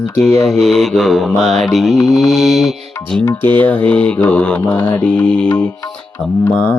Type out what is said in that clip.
ಜಿಂಕೆಯ ಹೇಗೋ ಮಾಡಿ, ಜಿಂಕೆಯ ಹೇಗೋ ಮಾಡಿ, ಅಮ್ಮ.